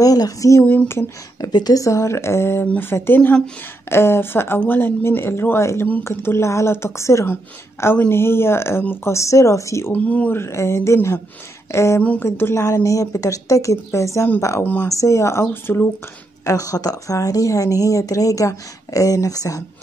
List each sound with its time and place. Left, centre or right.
0.0 s a woman's voice: left
0.8 s speech: left
1.4 s a woman's voice: left
3.2 s speech: centre
3.9 s speech: left
8.1 s a woman's voice: left
9.9 s speech: left
10.3 s a woman's voice: left
14.6 s speech: left
14.9 s a woman's voice: left
16.4 s a woman's voice: left